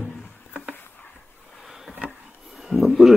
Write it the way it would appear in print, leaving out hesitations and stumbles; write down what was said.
No burze.